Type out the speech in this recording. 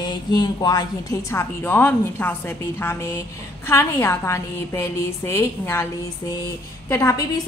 ရင်ကွာရင်ထိတ်ချပြီးတော့မြင်ဖြောင်းဆွဲပေးထားမယ်။ခါနေရာကနေဘဲလေးစိတ်ညာလေးစိတ်ကဲဒါပြီးပြီ။